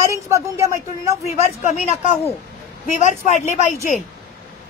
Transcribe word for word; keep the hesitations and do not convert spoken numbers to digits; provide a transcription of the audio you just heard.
Earrings बघून घ्या मैत्रिणींनो. व्ह्युअर्स कमी नका हो, व्ह्युअर्स वाढले पाहिजे.